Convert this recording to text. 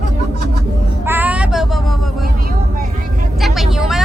ไปเบอร์เบอร์เบอร์เบอร์เบอร์ แจ็คไปหิวมา